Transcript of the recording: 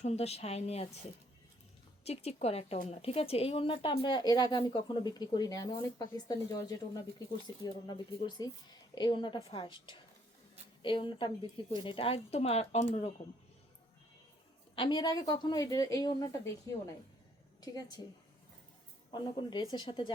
সুন্দর শাইনি আছে, চিকচিক করে একটা ওড়না, ঠিক আছে। এই ওড়নাটা আমরা এর আগে আমি কখনো বিক্রি করি না। আমি অনেক পাকিস্তানি জর্জেট ওড়না বিক্রি করছি, পিওর ওড়না বিক্রি করছি। এই ওড়নাটা ফার্স্ট, এই ওড়নাটা আমি বিক্রি করি না। এটা একদম অন্যরকম। আমি এর আগে কখনো এই ওড়নাটা দেখিও নাই, ঠিক আছে। অন্য কোনো ড্রেসের সাথে।